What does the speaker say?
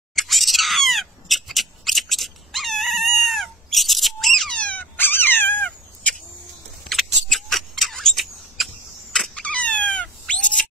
(no speech)